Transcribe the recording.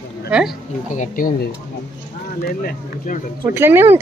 ఇంకా గట్టిగా ఉంది. అట్లనే.